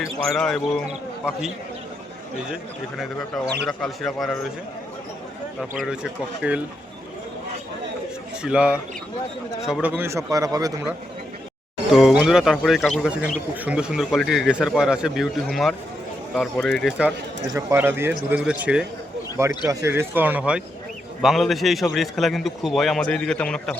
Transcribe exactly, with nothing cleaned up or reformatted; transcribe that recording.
পায়রা এবং পাখি। এই যে এখানে দেখো একটা অন্ধ্রা কালশিরা পায়রা রয়েছে, তারপরে রয়েছে ককটেল, শিলা, সব রকমই সব পায়রা পাবে তোমরা। তো বন্ধুরা, তারপরে এই কাকুর কাছে কিন্তু খুব সুন্দর সুন্দর কোয়ালিটির রেসার পায়রা আছে, বিউটি হুমার, তারপরে রেসার, যেসব পায়রা দিয়ে দূরে দূরে ছেড়ে বাড়িতে আসে রেস করানো হয়। বাংলাদেশে এইসব রেস খেলা কিন্তু খুব হয়, আমাদের এদিকে তেমন একটা।